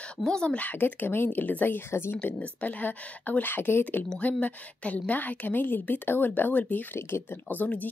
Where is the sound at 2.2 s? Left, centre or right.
Left.